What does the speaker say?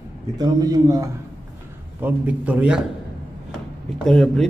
Dito naman yung Port Victoria. Victoria Bridge.